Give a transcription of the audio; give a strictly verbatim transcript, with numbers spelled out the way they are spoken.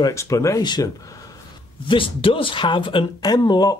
Explanation. This does have an M-LOK.